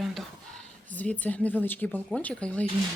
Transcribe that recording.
Звідси невеличкий балкончик, але він.